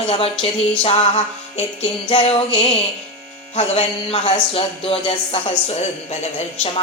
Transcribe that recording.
മൃഗപക്ഷ്യധീശാഃ യത്കിഞ്ച ലോകേ ഭഗവന്മഹസ്വദ്വജഃ സഹസ്വൻ ബലവൃക്ഷ.